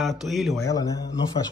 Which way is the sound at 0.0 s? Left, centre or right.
Centre.